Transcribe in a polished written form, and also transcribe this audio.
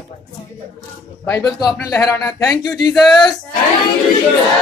Bible को आपने लहराना है। Thank you Jesus.